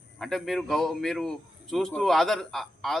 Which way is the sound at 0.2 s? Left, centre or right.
Centre.